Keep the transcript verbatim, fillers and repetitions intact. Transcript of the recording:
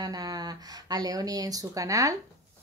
A, a Leoni en su canal.